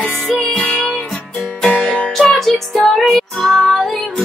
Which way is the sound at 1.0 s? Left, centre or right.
Centre.